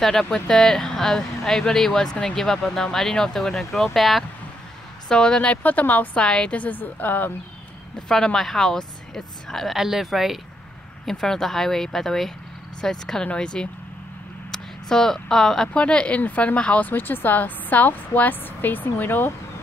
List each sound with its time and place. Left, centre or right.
0.0 s a woman's voice: centre; by 7.3 s left
8.1 s a woman's voice: centre; by 19.3 s left